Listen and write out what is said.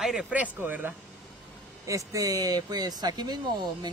Aire fresco, ¿verdad? Pues aquí mismo me